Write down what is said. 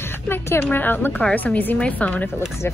My camera out in the car, so I'm using my phone if it looks different.